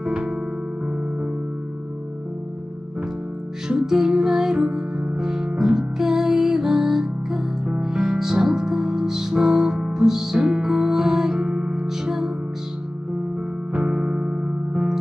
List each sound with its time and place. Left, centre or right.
0.0 s music: centre
3.6 s music: centre
13.7 s music: centre